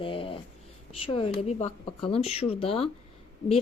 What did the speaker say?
Şöyle bir bak bakalım. Şurada bir